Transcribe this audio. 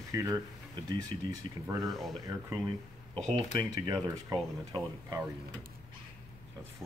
Computer, the DC-DC converter, all the air cooling, the whole thing together is called an intelligent power unit. So that's